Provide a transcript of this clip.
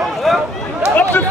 Op de